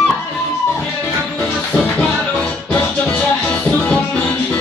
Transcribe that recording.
걱정자 할 수 없는.